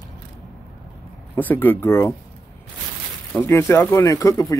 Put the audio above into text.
That's a good girl. I was going to say, I'll go in there and cook it for you.